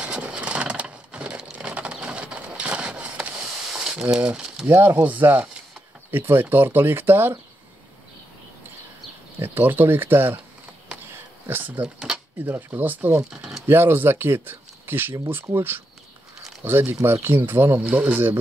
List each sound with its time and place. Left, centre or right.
0.0 s a sound: centre
4.2 s speech: centre
9.4 s speech: right
11.4 s speech: right
13.2 s a sound: centre
13.7 s speech: right